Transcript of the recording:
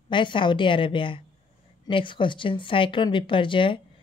By Saudi Arabia. Next question, Cyclone Biparjoy.